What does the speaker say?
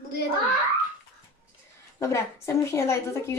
Buduję dom. Dobra, sam już nie daję do takich.